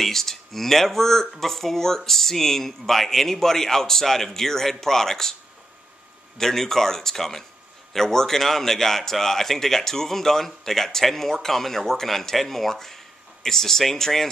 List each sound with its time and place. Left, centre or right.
0.0 s speech: centre
6.3 s speech: centre